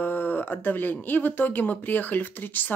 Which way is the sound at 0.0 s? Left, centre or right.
Left.